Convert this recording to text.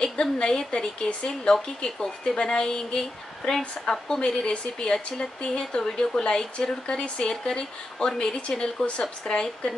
एकदम नए तरीके से लौकी के कोफ्ते बनाएंगे। फ्रेंड्स, आपको मेरी रेसिपी अच्छी लगती है तो वीडियो को लाइक ज़रूर करें, शेयर करें और मेरे चैनल को सब्सक्राइब करना।